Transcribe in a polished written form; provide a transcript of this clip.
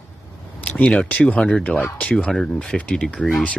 200 to like 250 degrees.